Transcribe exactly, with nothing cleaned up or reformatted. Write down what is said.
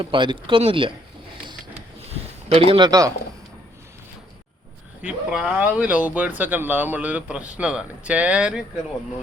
പരിക്കൊന്നുമില്ല, പേടിക്കണ്ട കേട്ടോ. ഈ പ്രാവ് ലവ് ബേർഡ്സ് ഒക്കെ ഉണ്ടാകുമ്പോഴുള്ളൊരു പ്രശ്നം അതാണ്, ചേരയൊക്കെ വന്നു.